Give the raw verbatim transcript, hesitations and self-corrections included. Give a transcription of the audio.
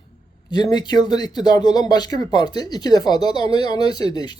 yirmi iki yıldır iktidarda olan başka bir parti iki defa daha da anayasayı değiştirdi.